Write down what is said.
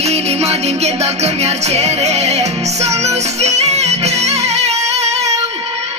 Inima din piept dacă mi-ar cere. Să nu-ți fie greu.